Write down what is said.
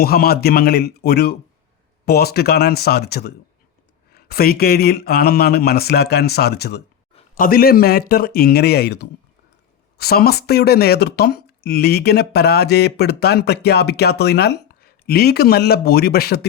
സമൂഹമാധ്യമങ്ങളിൽ ഒരു പോസ്റ്റ് കാണാൻ സാധിച്ചത്. ഫേക്ക് ഐഡിയിൽ ആണെന്നാണ് മനസ്സിലാക്കാൻ സാധിച്ചത്. അതിലെ മാറ്റർ ഇങ്ങനെയായിരുന്നു: സമസ്തയുടെ നേതൃത്വം ലീഗിനെ പരാജയപ്പെടുത്താൻ പ്രഖ്യാപിക്കാത്തതിനാൽ ലീഗ് നല്ല ഭൂരിപക്ഷത്തിൽ.